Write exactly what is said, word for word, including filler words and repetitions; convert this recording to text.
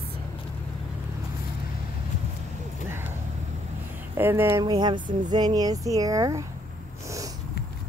And then we have some zinnias here.